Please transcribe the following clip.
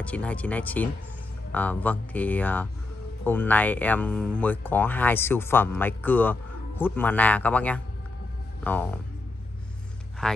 92929. Vâng thì hôm nay em mới có hai siêu phẩm máy cưa Husqvarna các bác nhé. Đó. Hai.